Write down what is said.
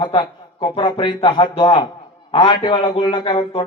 हाता कोपरापर्यंत हात धुवा, 8 वेळा गुळणा करा.